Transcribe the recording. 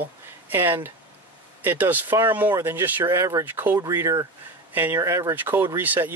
And it does far more than just your average code reader and your average code reset.